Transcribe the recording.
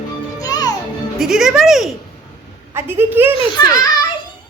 দিদিদের বাড়ি? আর দিদি কি এনেছে?